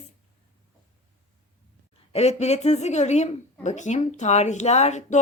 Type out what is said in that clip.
Evet, biletinizi göreyim. Bakayım tarihler.